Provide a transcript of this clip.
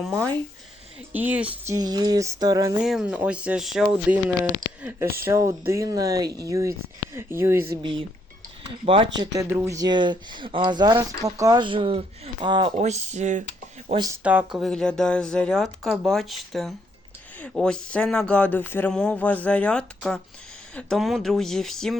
І з цієї сторони ось ще один USB. Бачите, друзі, а зараз покажу. Ось так виглядає зарядка, бачите? Ось це, нагадую, фірмова зарядка. Тому, друзі, всім.